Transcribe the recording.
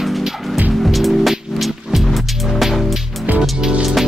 (no speech)